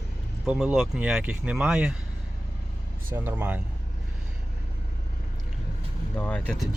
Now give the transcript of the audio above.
Помилок ніяких немає. Все нормально. Давайте тоді.